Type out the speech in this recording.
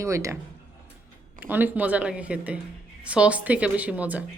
ওইটা অনেক মজা লাগে খেতে, সস থেকে বেশি মজা।